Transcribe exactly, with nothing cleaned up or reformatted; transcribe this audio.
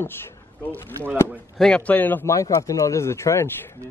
Go more that way. I think I've played enough Minecraft to know this is a trench. Yeah.